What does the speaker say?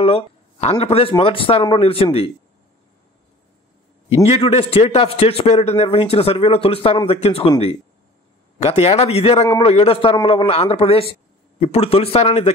ఆంధ్రప్రదేశ్ మొదటి స్థానంలో నిలిచింది. India Today state of states పేరిట నిర్వహించిన సర్వేలో తొలి స్థానం దక్కించుకుంది. గత ఏడాది ఇదే రంగంలో 7వ స్థానంలో ఉన్న ఆంధ్రప్రదేశ్ ఇప్పుడు తొలి స్థానాన్ని.